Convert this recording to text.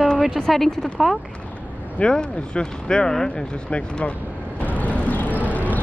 So we're just heading to the park? Yeah, it's just there, right? It's just next block.